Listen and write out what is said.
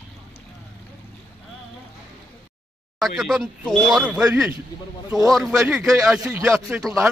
تقریباً 4 ؤری، 4 ؤری گٔے اَسہِ یَتھ سۭتۍ۔